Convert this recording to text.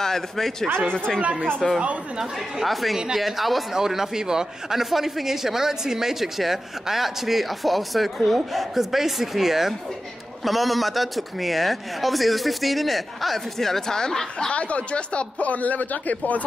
The Matrix was a thing for me, so I think, yeah, I wasn't old enough either. And the funny thing is, yeah, when I went to see Matrix, yeah, I thought I was so cool because basically, yeah, my mum and my dad took me, yeah. Obviously, it was 15, innit? I was 15 at the time. I got dressed up, put on a leather jacket, put on